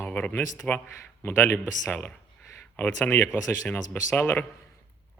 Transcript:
Виробництва моделі Bestseller. Але це не є класичний у нас бестселер.